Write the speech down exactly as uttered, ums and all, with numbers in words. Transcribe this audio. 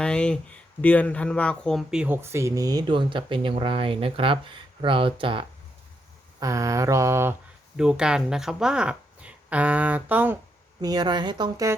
เดือนธันวาคมปี หกสี่ นี้ดวงจะเป็นอย่างไรนะครับ เราจะ อารอดูกันนะครับว่า ต้องมีอะไรให้ต้องแก้